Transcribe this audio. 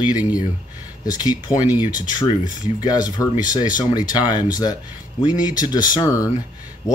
Leading you, just keep pointing you to truth. You guys have heard me say so many times that we need to discern what